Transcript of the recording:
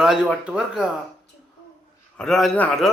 आली वाटतं बरं का. हडळ आली ना, हडळ.